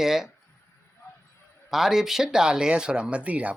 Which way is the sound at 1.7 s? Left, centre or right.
Centre.